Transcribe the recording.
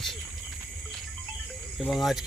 এবং আজকে।